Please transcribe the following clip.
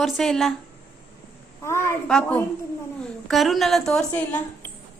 ತೋರ್ಸೇ ಇಲ್ಲ ಪಾಪು. ಕರುನೆಲ್ಲ ತೋರ್ಸೇ ಇಲ್ಲ.